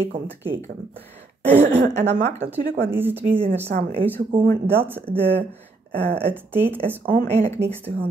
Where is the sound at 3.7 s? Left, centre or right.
Right.